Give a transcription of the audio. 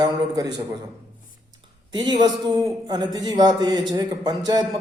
Download કરી શકો છો. ત્રીજી વસ્તુ અને ત્રીજી વાત એ છે કે પંચાયતમાં.